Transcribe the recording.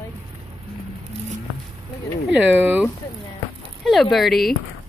Hello. Hello, birdie.